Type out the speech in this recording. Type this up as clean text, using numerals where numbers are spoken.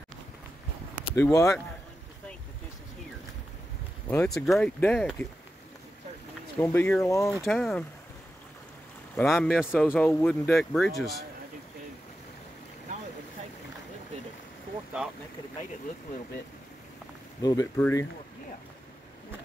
Do what? To think that this is here. Well, it's a great deck. It's going to be here a long time. But I miss those old wooden deck bridges. Oh, I do too. And all it would take was a little bit of forethought, and they could have made it look a little bit prettier. Yeah.